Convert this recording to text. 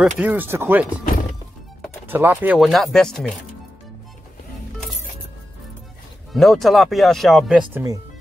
Refuse to quit. Tilapia will not best me. No tilapia shall best me.